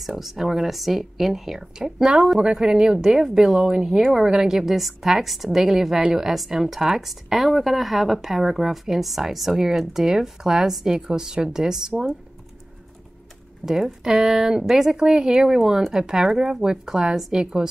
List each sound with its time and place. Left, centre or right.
0.0 s a woman's voice: centre
13.7 s a woman's voice: centre